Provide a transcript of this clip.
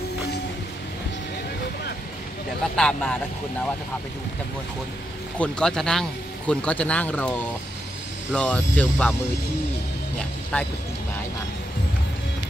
เดี๋ยวก็ตามมานะทุกคนนะว่าจะพาไปดูจำนวนคน คนก็จะนั่งรอเจิมฝ่ามือที่เนี่ยใต้กุฏิไม้มา